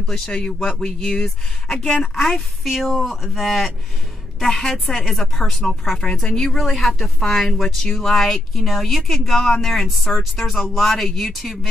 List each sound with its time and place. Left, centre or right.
0.0 s speech: centre
2.1 s speech: centre